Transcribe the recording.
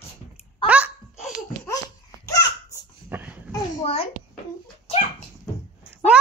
Cat. One cat.